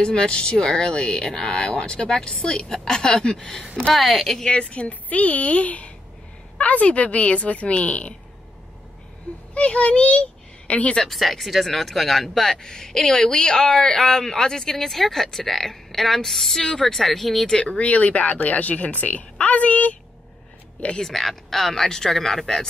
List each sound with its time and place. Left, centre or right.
0.0 s speech: left
3.9 s speech: centre
4.5 s a woman's voice: left
5.1 s speech: left
9.5 s speech: left
11.1 s speech: centre
12.6 s speech: left; by 17.5 s centre
17.5 s speech: centre
17.7 s speech: left
21.0 s speech: centre
21.8 s speech: centre